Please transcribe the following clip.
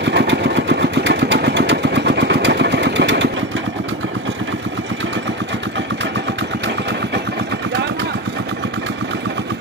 (no speech)